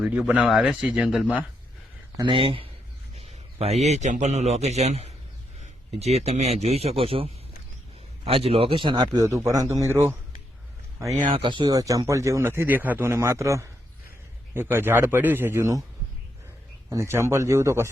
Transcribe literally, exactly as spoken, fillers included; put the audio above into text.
Video બનાવવા આવ્યા છીએ જંગલમાં અને ભાઈએ ચંપલનું લોકેશન જે તમે જોઈ શકો છો, આ જ લોકેશન આપ્યું હતું. પરંતુ મિત્રો, અહીંયા કશું એવા ચંપલ જેવું નથી દેખાતું અને માત્ર એક ઝાડ પડ્યું છે જૂનું અને ચંપલ જેવું તો કશું.